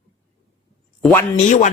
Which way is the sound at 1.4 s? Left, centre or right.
Left.